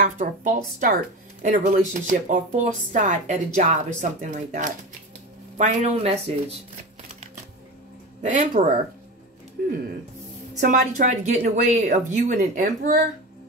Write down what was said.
After a false start in a relationship or false start at a job or something like that. Final message. The Emperor. Somebody tried to get in the way of you and an emperor?